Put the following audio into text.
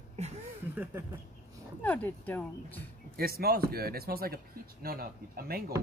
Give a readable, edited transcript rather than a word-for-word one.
No, they don't. It smells good. It smells like a peach. No, not peach. A mango.